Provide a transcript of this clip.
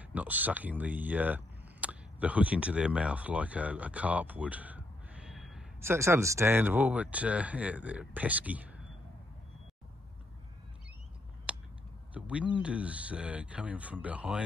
not sucking the hook into their mouth like a carp would. So it's understandable, but yeah, they're pesky. The wind is coming from behind.